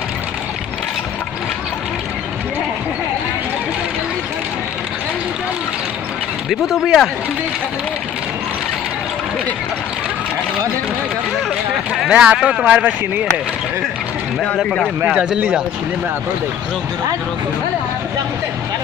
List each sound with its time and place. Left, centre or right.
6.5 s speech: centre
12.1 s speech: centre
12.6 s speech: centre
14.6 s speech: centre
15.0 s speech: centre